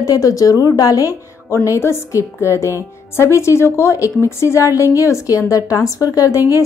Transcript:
हैं तो ज़रूर डालें और नहीं तो स्किप कर दें। सभी चीज़ों को एक मिक्सी जार लेंगे, उसके अंदर ट्रांसफ़र कर देंगे।